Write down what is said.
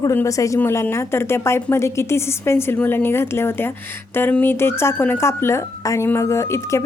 पकडून बसायची मुलांना. तर त्या पाईपमध्ये किती सिस पेन्सिल मुलांनी घातल्या होत्या, तर मी ते चाकून कापलं आणि मग इतक्या.